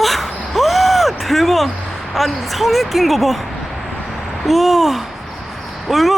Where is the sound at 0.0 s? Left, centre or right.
Centre.